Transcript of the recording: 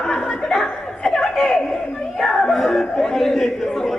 భగవంతుడా! ఏమండి? అయ్యో! పని చేసావు.